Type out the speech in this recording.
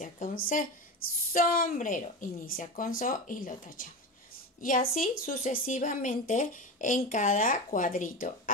Con C. Sombrero inicia con so y lo tachamos. Y así sucesivamente en cada cuadrito.